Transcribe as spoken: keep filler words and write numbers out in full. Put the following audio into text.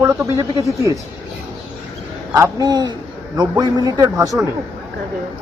বলে তো বিজেপিকে জিতিয়েছে। আপনি নব্বই মিনিটের ভাষণে।